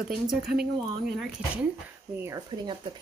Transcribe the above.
Things are coming along in our kitchen. We are putting up the